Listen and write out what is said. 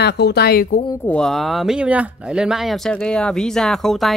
Khâu tay cũng của Mỹ nhá. Đấy, lên mã em sẽ cái ví da khâu tay.